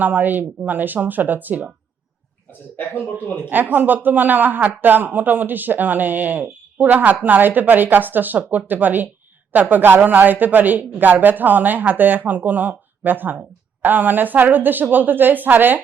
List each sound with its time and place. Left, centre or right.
0.0 s speech: right
2.5 s speech: left
3.5 s speech: right